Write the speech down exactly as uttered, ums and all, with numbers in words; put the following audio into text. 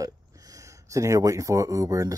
Sitting here waiting for an Uber, and the